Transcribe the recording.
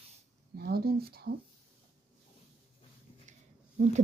نعاودو نفتحو.